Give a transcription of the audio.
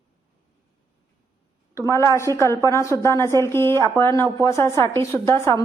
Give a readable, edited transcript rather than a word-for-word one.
तुम्हाला अशी कल्पनासुद्धा नसेल की आपण उपवासासाठी सुद्धा सांबार.